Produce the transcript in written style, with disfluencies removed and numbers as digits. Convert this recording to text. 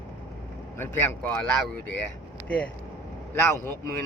มันแพงกว่าลาวอยู่เด้ เด้ ลาว 60,000